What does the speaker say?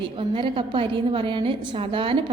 1.5 cup അരി എന്ന് പറയാണ് സാധാരണ.